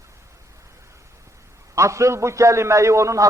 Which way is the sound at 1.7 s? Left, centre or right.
Right.